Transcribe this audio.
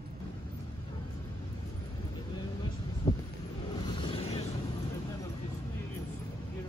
Gemilerin uğraşmıyorsun. Yürüyorsun. Önüne bakıyorsun ve yürüyorsun.